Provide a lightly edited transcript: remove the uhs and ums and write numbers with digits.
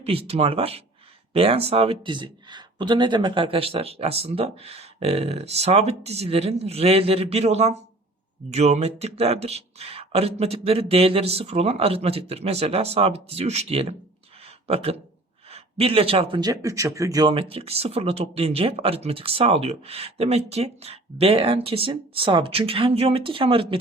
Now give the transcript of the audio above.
Bir ihtimal var. Bn sabit dizi. Bu da ne demek arkadaşlar? Aslında sabit dizilerin R'leri 1 olan geometriklerdir. Aritmetikleri D'leri 0 olan aritmetiktir. Mesela sabit dizi 3 diyelim. Bakın 1 ile çarpınca hep 3 yapıyor geometrik. 0 ile toplayınca hep aritmetik sağlıyor. Demek ki Bn kesin sabit. Çünkü hem geometrik hem aritmetik.